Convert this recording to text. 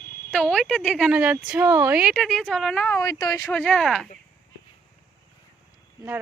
তো ওইটা দিয়ে কেন যাচ্ছ? এইটা দিয়ে চলো না, ওই তো ওই সোজা।